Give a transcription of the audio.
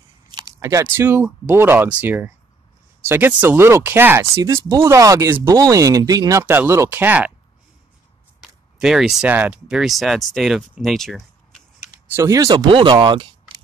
I got two bulldogs here. So I guess it's a little cat. See, this bulldog is bullying and beating up that little cat. Very sad, very sad state of nature. So here's a bulldog.